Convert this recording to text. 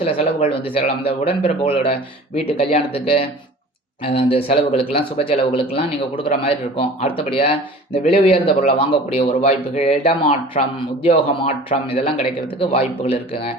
சில செலவுகள் வந்து சேரலாம். இந்த உடன்பிறப்புகளோட வீட்டு கல்யாணத்துக்கு அந்த செலவுகளுக்கெல்லாம், சுப செலவுகளுக்கெல்லாம் நீங்கள் கொடுக்குற மாதிரி இருக்கும். அடுத்தபடியாக இந்த விலை உயர்ந்த பொருளை வாங்கக்கூடிய ஒரு வாய்ப்புகள், இடமாற்றம், உத்தியோக மாற்றம் இதெல்லாம் கிடைக்கிறதுக்கு வாய்ப்புகள் இருக்குங்க.